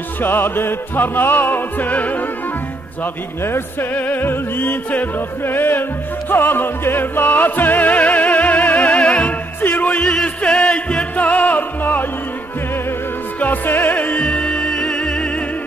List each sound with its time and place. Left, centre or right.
0.2 s music: left
3.0 s music: left
3.9 s music: left
9.6 s music: left
13.4 s music: left; by 15.3 s centre